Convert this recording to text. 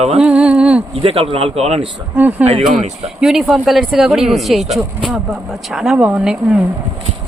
ఇదే కలర్ నాలుగు కావాలని ఇస్తా, ఐదు కావాలని ఇస్తా. యూనిఫామ్ కలర్స్ గా కూడా యూజ్ చేయొచ్చు. అబ్బా, అబ్బా, చాలా బాగున్నాయి.